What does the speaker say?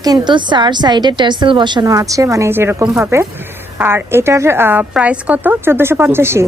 কিন্তু সার সাইডে টার্সেল বসানো আছে, মানে যেরকম ভাবে। আর এটার প্রাইস কত? 1450।